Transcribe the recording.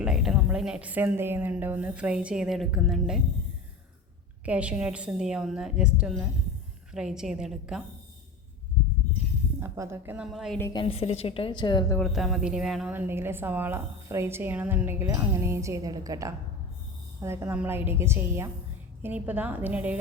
ആയിട്ട് നമ്മൾ നട്ട്സ് എന്ത് ചെയ്യുന്നുണ്ട്, ഒന്ന് ഫ്രൈ ചെയ്തെടുക്കുന്നുണ്ട്. കാഷ്യൂ നട്ട്സ് എന്ത് ചെയ്യുക, ഒന്ന് ജസ്റ്റ് ഒന്ന് ഫ്രൈ ചെയ്തെടുക്കാം. അപ്പോൾ അതൊക്കെ നമ്മൾ ഐഡിയക്ക് അനുസരിച്ചിട്ട് ചേർത്ത് കൊടുത്താൽ മതി. ഇനി വേണമെന്നുണ്ടെങ്കിൽ സവാള ഫ്രൈ ചെയ്യണമെന്നുണ്ടെങ്കിൽ അങ്ങനെയും ചെയ്തെടുക്കാം കേട്ടോ. അതൊക്കെ നമ്മൾ ഐഡിയക്ക് ചെയ്യാം. ഇനിയിപ്പോൾ ഇതാ അതിനിടയിൽ.